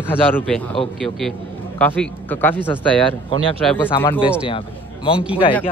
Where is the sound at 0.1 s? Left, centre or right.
Centre.